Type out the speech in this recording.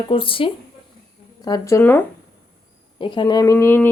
করছি, তার জন্য এখানে আমি নিয়ে।